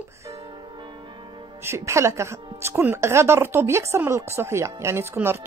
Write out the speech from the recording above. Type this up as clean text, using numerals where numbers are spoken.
شي بحال هكا، تكون غادا الرطوبيه أكثر من القصوحيه، يعني تكون.